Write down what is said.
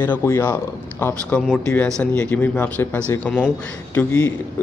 मेरा कोई आपका मोटिव ऐसा नहीं है कि भाई मैं आपसे पैसे कमाऊँ, क्योंकि।